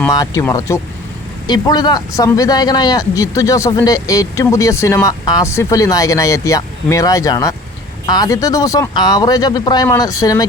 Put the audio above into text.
മാറ്റിമറിച്ചു. ഇപ്പോൾ ഇതാ സംവിധായകനായ ജിത്തു ജോസഫിന്റെ ഏറ്റവും പുതിയ സിനിമ ആസിഫ് അലി നായകനായി എത്തിയ മിറാജാണ്. ആദ്യത്തെ ദിവസം ആവറേജ് അഭിപ്രായമാണ് സിനിമയ്ക്ക്.